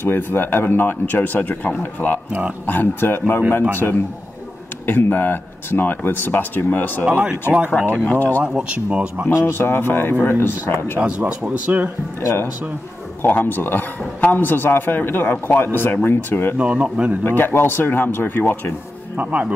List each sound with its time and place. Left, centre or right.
0.0 s speech: left
4.8 s speech: left
8.5 s speech: right
9.5 s speech: left
11.0 s speech: centre
12.2 s speech: left
13.2 s speech: left
16.5 s speech: right
17.2 s speech: left
19.1 s speech: right